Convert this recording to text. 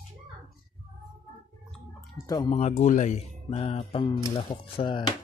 Ito ang mga gulay na panglahok sa